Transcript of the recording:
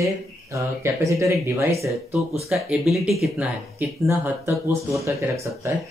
Capacitor एक device है तो उसका एबिलिटी कितना है, कितना हद तक वो स्टोर करके रख सकता है।